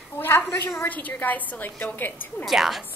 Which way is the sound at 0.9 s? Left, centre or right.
Left.